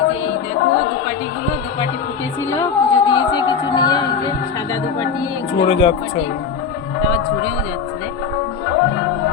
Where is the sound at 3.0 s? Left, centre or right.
Centre.